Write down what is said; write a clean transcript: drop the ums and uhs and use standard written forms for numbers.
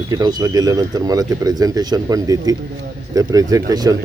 Circuit हाऊसला गेल्यानंतर मला ते प्रेझेंटेशन पण देतील. ते प्रेझेंटेशन.